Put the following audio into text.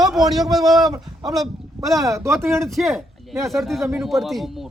પોણીઓ હમણાં બધા દોતવેણ છે ને અસરથી જમીન ઉપરથી.